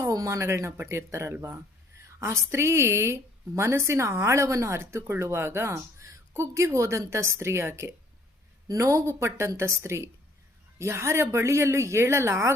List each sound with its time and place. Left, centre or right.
0.1 s a woman's voice: right
8.6 s a woman's voice: right